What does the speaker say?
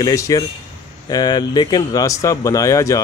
Glacier, लेकिन रास्ता बनाया जा।